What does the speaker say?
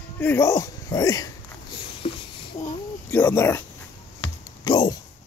Here you go. Ready? Get on there. Go.